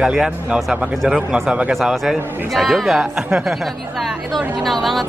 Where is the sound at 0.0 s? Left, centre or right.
Centre.